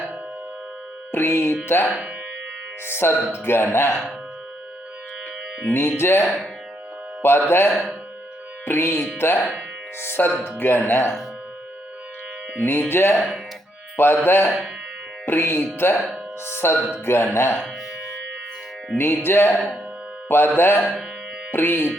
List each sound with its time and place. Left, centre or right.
1.1 s music: left
6.0 s music: left
12.5 s music: left
13.9 s speech: left
14.3 s music: left
16.0 s speech: centre
16.5 s music: left
18.9 s music: left
20.2 s speech: left
20.6 s music: left